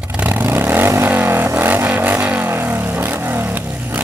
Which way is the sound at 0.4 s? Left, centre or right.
Right.